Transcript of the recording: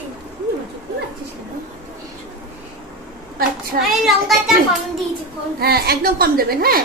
আচ্ছা, আমি লঙ্কাটা কম দিয়েছি। হ্যাঁ, একদম কম দেবেন। হ্যাঁ।